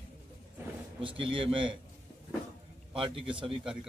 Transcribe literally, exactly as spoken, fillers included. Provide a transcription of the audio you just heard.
उसके लिए मैं पार्टी के सभी कार्यकर्ता।